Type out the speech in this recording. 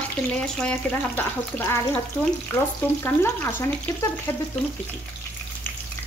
اللي هي شوية كده هبدا أحط بقى عليها التوم، راس توم كاملة عشان الكبده بتحب التوم الكتير.